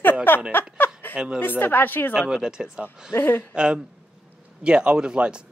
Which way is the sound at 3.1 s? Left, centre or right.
Left.